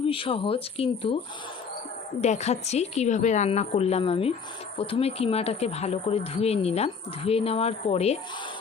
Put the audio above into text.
খুবই সহজ, কিন্তু দেখাচ্ছি কিভাবে রান্না করলাম আমি। প্রথমে কিমাটাকে ভালো করে ধুয়ে নিলাম। ধুয়ে নেওয়ার পরে